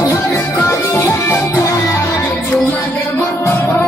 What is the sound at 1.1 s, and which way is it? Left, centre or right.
Music, left.